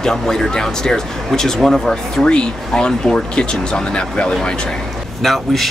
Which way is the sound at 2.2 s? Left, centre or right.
Centre.